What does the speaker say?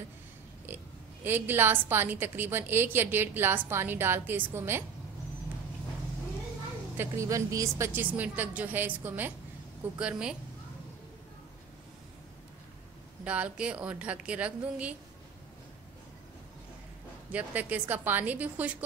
एक गिलास पानी, तकरीबन 1 या 1.5 गिलास पानी डाल के इसको मैं तकरीबन 20-25 मिनट तक जो है इसको मैं कुकर में डाल के और ढक के रख दूंगी, जब तक कि इसका पानी भी खुश्क।